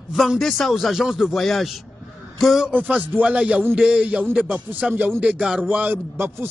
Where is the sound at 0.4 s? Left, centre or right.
Centre.